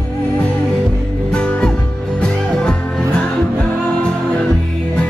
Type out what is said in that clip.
I'm gonna leave.